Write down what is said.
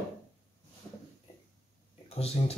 It goes into